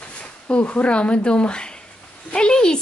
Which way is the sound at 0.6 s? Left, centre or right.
Left.